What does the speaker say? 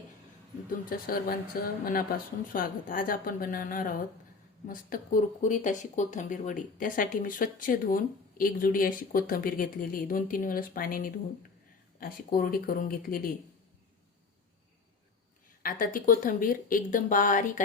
तुमचं सर्वांचं मनापासून स्वागत. आज आपण बनवणार आहोत मस्त कुरकुरीत अशी कोथिंबीर वडी. त्यासाठी मी स्वच्छ धुवून एक जुडी अशी कोथिंबीर घेतलेली आहे. 2-3 वेळेस पाण्याने धुवून अशी कोरडी करून घेतलेली आहे. आता ती कोथिंबीर एकदम बारीक.